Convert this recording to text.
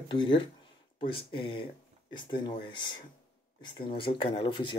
Twitter, pues este no es el canal oficial.